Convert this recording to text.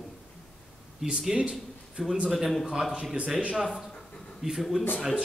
Dies gilt für unsere demokratische Gesellschaft wie für uns als